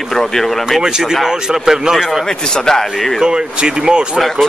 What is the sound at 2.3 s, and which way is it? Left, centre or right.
Speech, centre.